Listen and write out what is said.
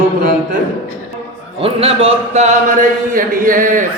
اپرنت اوہنے بہتا مرئی اڑیے۔